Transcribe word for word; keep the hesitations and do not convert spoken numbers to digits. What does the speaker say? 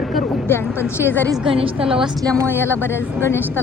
उद्यान, पण शेजारीच गणेश तलाव असल्यामुळे याला बऱ्याच गणेश तलाव.